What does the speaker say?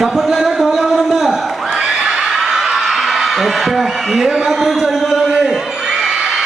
చప్పట్లైనా గోల ఉందా? ఏ మాత్రం సరిపోదు.